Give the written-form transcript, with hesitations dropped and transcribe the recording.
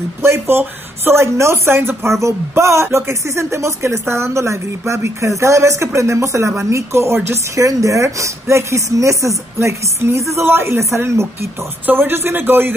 Playful. So like no signs of parvo, but lo que sí sentimos que le está dando la gripa because cada vez que prendemos el abanico or just here and there, like he sneezes a lot y le salen moquitos. So we're just gonna go, you.